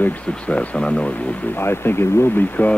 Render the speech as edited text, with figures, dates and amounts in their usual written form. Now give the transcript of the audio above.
Big success, and I know it will be. I think it will because.